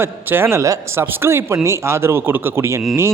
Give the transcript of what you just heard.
சேனலை சப்ஸ்கிரைப் பண்ணி ஆதரவு கொடுக்கக்கூடிய.